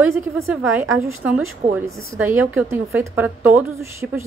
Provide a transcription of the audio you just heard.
Depois é que você vai ajustando as cores. Isso daí é o que eu tenho feito para todos os tipos de